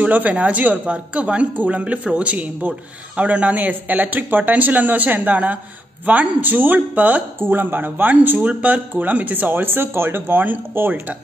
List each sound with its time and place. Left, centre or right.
0.0 s speech: right